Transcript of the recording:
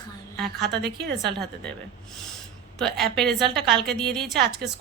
হ্যাঁ, খাতা দেখিয়ে রেজাল্ট হাতে দেবে। তো অ্যাপের রেজাল্টটা কালকে দিয়ে দিয়েছে, আজকে।